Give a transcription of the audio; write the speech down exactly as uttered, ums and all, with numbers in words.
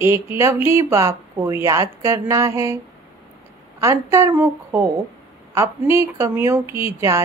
एक लवली बाप को याद करना है। अंतर्मुख हो अपनी कमियों की जांच।